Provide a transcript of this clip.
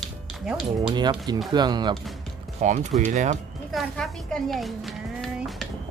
เดี๋ยว โอ้โหนี่ครับกลิ่นเครื่องแบบหอมฉุยเลยครับ พี่กรณ์ครับพี่กันใหญ่อยู่ไหน